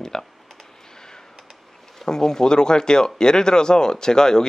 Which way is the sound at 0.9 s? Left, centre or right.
Centre.